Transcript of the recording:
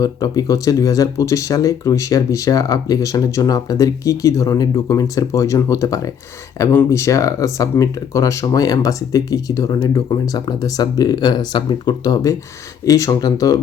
Topic হচ্ছে 2025 সালে ক্রোয়েশিয়ার ভিসা অ্যাপ্লিকেশনের জন্য আপনাদের কি কি ধরনের ডকুমেন্টসের প্রয়োজন হতে পারে এবং ভিসা সাবমিট করার সময় এম্বাসিতে কী কী ধরনের ডকুমেন্টস আপনাদের সাবমিট করতে হবে, এই সংক্রান্ত।